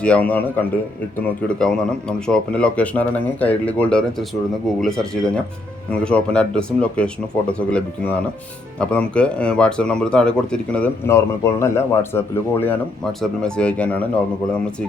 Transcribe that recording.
ചെയ്യാവുന്നതാണ്, കണ്ട് ഇട്ട് നോക്കി എടുക്കാവുന്നതാണ്. നമ്മുടെ ഷോപ്പിന്റെ ലൊക്കേഷൻ അറിയണമെങ്കിൽ കൈരളി ഗോൾഡ് കവറിങ് തൃശ്ശൂരിൽ നിന്ന് ഗൂഗിളിൽ സെർച്ച് ചെയ്ത് കഴിഞ്ഞാൽ നിങ്ങൾക്ക് ഷോപ്പിന്റെ അഡ്രസ്സും ലൊക്കേഷനും ഫോട്ടോസൊക്കെ ലഭിക്കുന്നതാണ്. അപ്പോൾ നമുക്ക് വാട്സാപ്പ് നമ്പർ താഴെ കൊടുത്തിരിക്കുന്നത് നോർമൽ കോളിനല്ല, വാട്സാപ്പിൽ കോൾ ചെയ്യാനും വാട്സാപ്പിൽ മെസ്സേജ് അയക്കാനാണ്. നോർമൽ കോൾ നമ്മൾ.